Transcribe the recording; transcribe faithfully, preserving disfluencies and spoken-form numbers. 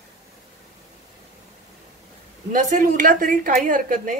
नसेल उरला तरी काही हरकत नाही.